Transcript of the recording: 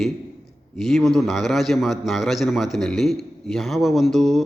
ಈ ಒಂದು ನಾಗರಾಜನ ಮಾತಿನಲ್ಲಿ ಯಾವ ಒಂದು.